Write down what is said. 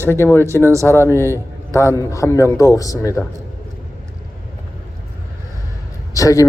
책임을 지는 사람이 단 한 명도 없습니다. 책임.